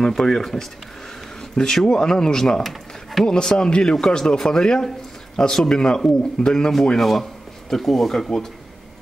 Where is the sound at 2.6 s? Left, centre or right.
Centre.